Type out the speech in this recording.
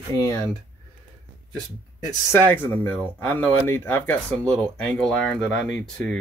And just it sags in the middle. I know I've got some little angle iron that I need to